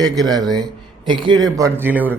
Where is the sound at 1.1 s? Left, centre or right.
Right.